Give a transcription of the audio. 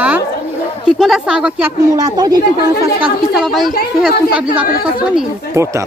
Que quando essa água aqui acumular todo dia que entrar nessas casas aqui, ela vai se responsabilizar pelas suas famílias. Portanto,